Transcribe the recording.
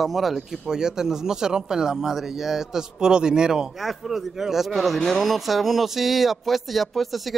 Amor al equipo, ya no se rompen la madre, ya esto es puro dinero. Ya es puro dinero. Ya es puro dinero. Uno sí apuesta y apuesta, sigue.